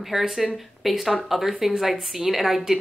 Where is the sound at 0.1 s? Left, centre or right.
Centre.